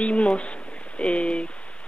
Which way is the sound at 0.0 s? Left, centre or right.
Left.